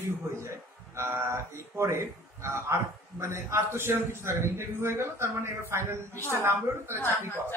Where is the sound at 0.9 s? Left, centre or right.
Right.